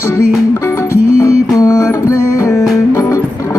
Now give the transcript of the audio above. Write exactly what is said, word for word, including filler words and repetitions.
Keyboard player.